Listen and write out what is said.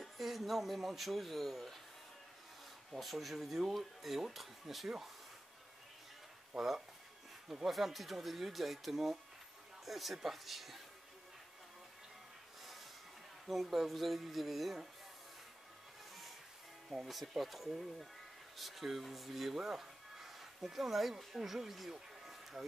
Énormément de choses bon, sur le jeu vidéo et autres, bien sûr. Voilà. Donc on va faire un petit tour des lieux directement. Et c'est parti. Donc bah, vous avez du DVD. Hein. Bon, mais c'est pas trop ce que vous vouliez voir. Donc là on arrive au jeu vidéo. Ah oui.